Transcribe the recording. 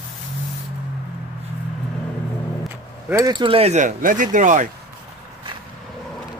Ready to laser. Let it dry.